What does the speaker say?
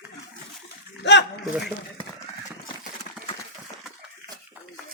প্রিয় দর্শক।